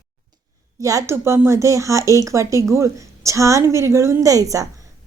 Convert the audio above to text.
या तुपामध्ये हा एक वाटी गूळ छान विरघळून द्यायचा.